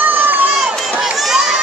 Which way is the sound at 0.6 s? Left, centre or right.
Centre.